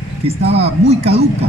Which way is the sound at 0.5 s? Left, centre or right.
Centre.